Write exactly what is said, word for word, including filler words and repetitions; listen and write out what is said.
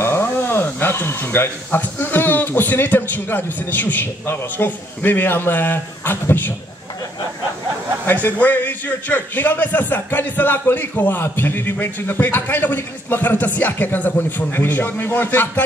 Ah, not mchungaji. Akasema, "Mm, mm, usiniite mchungaji, usinishushe. Baba askofu. Mimi am uh, archbishop. I said, "Where is your church?" Nikamwambia sasa kanisa lako liko wapi? And he went in the paper. Akaenda kwenye kanisa- makaratasi yake akaanza kunifungulia. And he showed me more things. Aka.